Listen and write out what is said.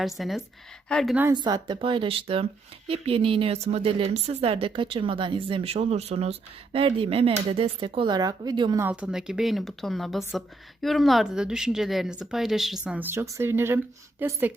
Ederseniz her gün aynı saatte paylaştığım yepyeni iğne oyası modellerimi sizler de kaçırmadan izlemiş olursunuz. Verdiğim emeğe de destek olarak videomun altındaki beğeni butonuna basıp yorumlarda da düşüncelerinizi paylaşırsanız çok sevinirim. Destek.